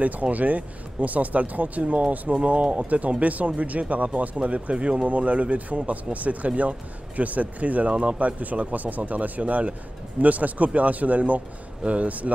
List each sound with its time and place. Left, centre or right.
0.0 s speech: right
4.7 s speech: right
5.0 s speech: right
7.9 s speech: right
8.4 s speech: right